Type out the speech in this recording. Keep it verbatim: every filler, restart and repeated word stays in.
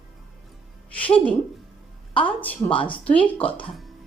সেদিন, আজ মাস দুয়ের কথা।